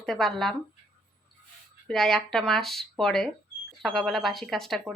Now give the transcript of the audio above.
করতে পারলাম প্রায় একটা মাস পরে। সকালবেলা বাসি কাজটা করে।